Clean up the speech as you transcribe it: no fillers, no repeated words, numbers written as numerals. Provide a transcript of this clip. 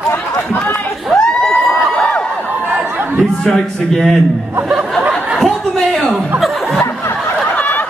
He strikes again. Hold the mayo!